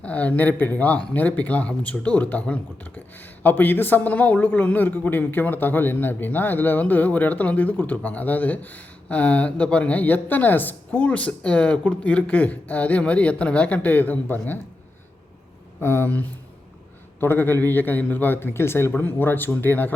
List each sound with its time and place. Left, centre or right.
0.0 s speech: left
15.8 s speech: left
17.2 s a man's voice: left